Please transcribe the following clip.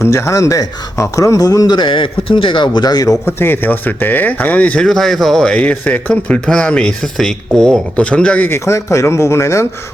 존재하는데 그런 부분들의 코팅제가 무작위로 코팅이 되었을 때 당연히 제조사에서 AS에 큰 불편함이 있을 수 있고, 또 전자기기 커넥터 이런 부분에는